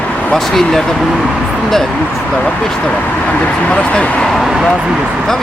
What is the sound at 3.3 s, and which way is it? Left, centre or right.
Speech, left.